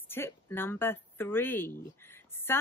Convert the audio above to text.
Tip number 3.